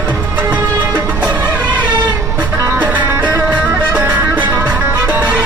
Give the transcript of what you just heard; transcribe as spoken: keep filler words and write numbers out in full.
(no speech)